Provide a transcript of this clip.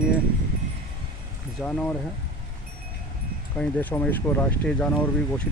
ये जानवर है, कई देशों में इसको राष्ट्रीय जानवर भी घोषित।